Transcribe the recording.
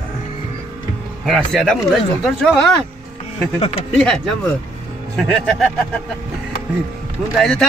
Россияда мындай жолдор жок, а? Иә, Жамбыл. Мындайды.